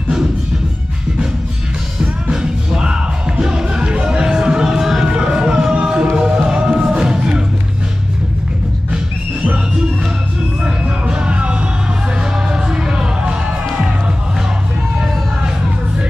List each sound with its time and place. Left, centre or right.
2.3 s music: centre
5.0 s music: right
11.1 s music: right